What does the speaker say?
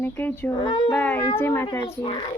કહેજો. બાય, જય માતાજી.